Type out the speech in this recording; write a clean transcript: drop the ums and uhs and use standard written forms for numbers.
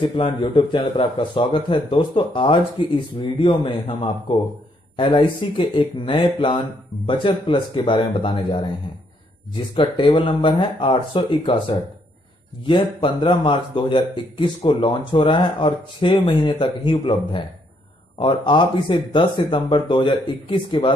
Plan YouTube channel पर आपका स्वागत है। दोस्तों, आज की इस वीडियो में हम आपको LIC के एक नए प्लान बचत प्लस के बारे में बताने जा रहे हैं, जिसका टेबल नंबर है 861। यह 15 मार्च 2021 को लॉन्च हो रहा है और 6 महीने तक ही उपलब्ध है और आप इसे 10 सितंबर 2021 के बाद।